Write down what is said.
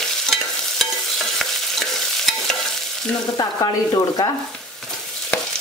നമുക്ക് തക്കാളി ഇട്ട് കൊടുക്കാം.